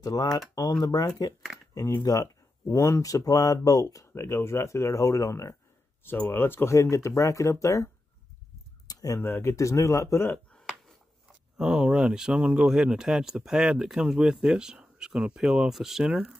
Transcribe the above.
The light on the bracket, and you've got one supplied bolt that goes right through there to hold it on there. So let's go ahead and get the bracket up there and get this new light put up. Alrighty, so I'm going to go ahead and attach the pad that comes with this. Just going to peel off the center.